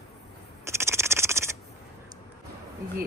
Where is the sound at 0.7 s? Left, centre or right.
Centre.